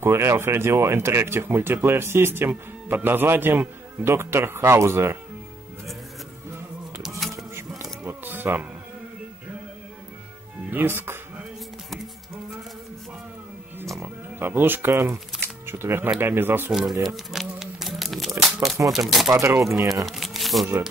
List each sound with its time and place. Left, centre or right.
0.0 s speech: right
7.0 s a sound: centre
7.3 s a sound: right
8.0 s music: right
10.7 s speech: right
14.0 s speech: right
17.0 s a sound: centre
18.9 s speech: centre
19.2 s speech: right
20.1 s crumpling: centre